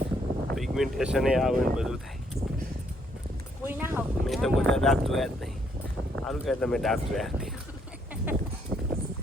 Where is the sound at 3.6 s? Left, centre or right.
Centre.